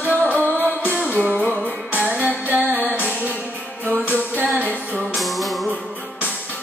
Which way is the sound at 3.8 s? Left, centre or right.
Right.